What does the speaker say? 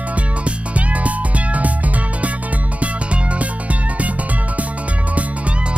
(no speech)